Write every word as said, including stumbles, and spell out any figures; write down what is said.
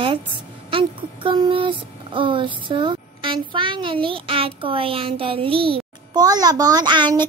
And cucumbers also. And finally add coriander leaf. Pour labon and mix.